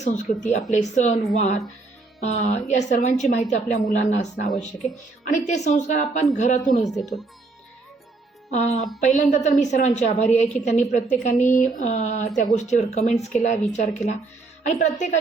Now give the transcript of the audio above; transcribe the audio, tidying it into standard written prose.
संस्कृती, आपले सण वार या सर्वांची माहिती आपल्या मुलांना असणं आवश्यक आहे आणि ते संस्कार आपण घरातूनच देतो. पहिल्यांदा तर मी सर्वांचे आभारी आहे की त्यांनी प्रत्येकाने त्या गोष्टीवर कमेंट्स केला, विचार केला आणि प्रत्येकाची.